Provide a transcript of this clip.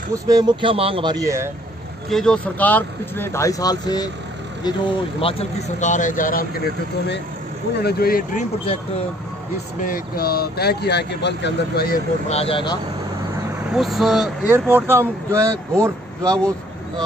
उसमें मुख्य मांग हमारी ये है कि जो सरकार पिछले 2.5 साल से, ये जो हिमाचल की सरकार है जयराम के नेतृत्व में, उन्होंने जो ये ड्रीम प्रोजेक्ट इसमें तय किया है कि बल्ह के अंदर जो है एयरपोर्ट बनाया जाएगा, उस एयरपोर्ट का हम जो है घोर जो है वो।